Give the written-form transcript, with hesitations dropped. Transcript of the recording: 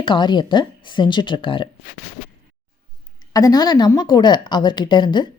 காரியத்தை செஞ்சிட்ருக்காரு. அதனால் நம்ம கூட அவர்கிட்ட இருந்து